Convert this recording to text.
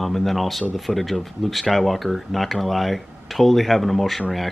And then also the footage of Luke Skywalker, not gonna lie, totally have an emotional reaction.